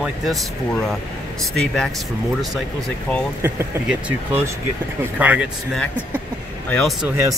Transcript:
Like this for staybacks for motorcycles, they call them. If you get too close, your car gets smacked. I also have